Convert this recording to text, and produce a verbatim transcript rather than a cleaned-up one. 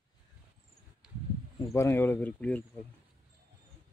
இங்கே பாருங்கள், எவ்வளோ பெரிய குழி இருக்குது பாருங்கள்.